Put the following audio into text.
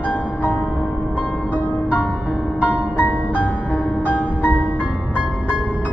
(no speech)